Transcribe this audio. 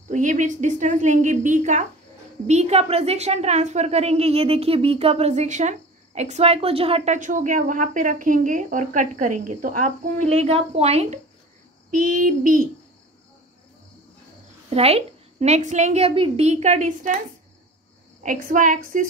तो ये भी डिस्टेंस लेंगे बी का, बी का प्रोजेक्शन ट्रांसफर करेंगे। ये देखिए बी का projection x Y को जहाँ टच हो गया वहाँ पे रखेंगे और कट करेंगे, तो आपको मिलेगा point PB, right. Next लेंगे अभी डी का distance, x Y axis.